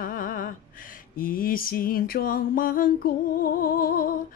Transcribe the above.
一心装满国。